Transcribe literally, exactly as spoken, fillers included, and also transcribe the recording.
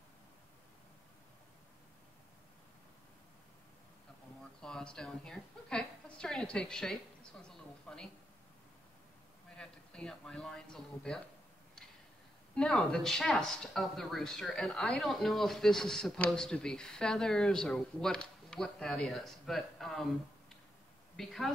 A couple more claws down here. Okay, that's starting to take shape. This one's a little funny. Might have to clean up my lines a little bit. Now, the chest of the rooster, and I don't know if this is supposed to be feathers or what, what that is, but um, because